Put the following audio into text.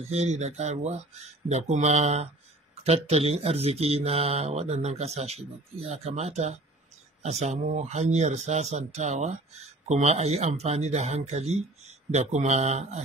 Alheri da karuwa da kuma tattalin arziki na waɗannan ƙasashe ba. Ya kamata a samu hanyar sasantawa kuma a yi amfani da hankali da kuma.